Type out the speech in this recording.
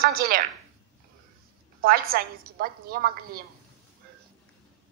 Самом деле, пальцы они сгибать не могли.